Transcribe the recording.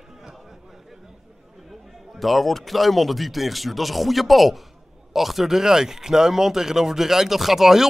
Daar wordt Knuiman de diepte ingestuurd. Dat is een goede bal. Achter de Rijk. Knuiman tegenover de Rijk. Dat gaat wel heel